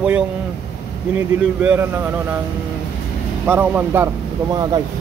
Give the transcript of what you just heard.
Yung dinideliveran ng ano ng para umandar ito mga guys.